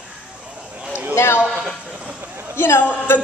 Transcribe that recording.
Now, you know, the